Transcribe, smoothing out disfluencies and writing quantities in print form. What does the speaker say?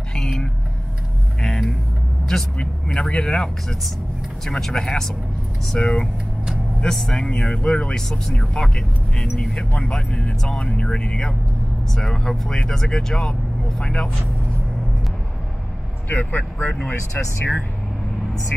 Pain, and just we never get it out because it's too much of a hassle. So this thing, you know, literally slips in your pocket and you hit one button and it's on and you're ready to go. So hopefully it does a good job. We'll find out. Do a quick road noise test here. See.